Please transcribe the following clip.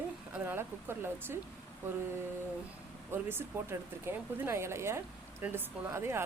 அதனால் குக்கரில் வச்சு ஒரு விசில் போட்டு எடுத்திருக்கேன். புதினா இலையை 2 ஸ்பூன் அதையும்.